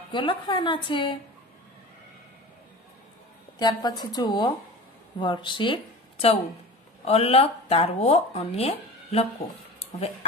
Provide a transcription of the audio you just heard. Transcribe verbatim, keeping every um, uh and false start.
વાક્યો લખવાના છે. ત્યાર પછી જુઓ, વર્કશીટ ચૌદ, અલગ તારવો અને લખો. હવે.